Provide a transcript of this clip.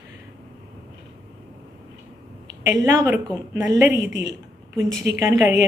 എല്ലാവർക്കും നല്ല രീതിയിൽ പുഞ്ചിരിക്കാൻ കഴിയട്ടെ.